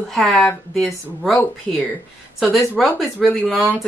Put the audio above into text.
Have this rope here. So this rope is really long to